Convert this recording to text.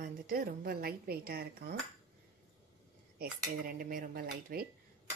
வந்துட்டு ரொம்ப லைட் வெயிட்டாக இருக்கான். எஸ், இது ரெண்டுமே ரொம்ப லைட் வெயிட்.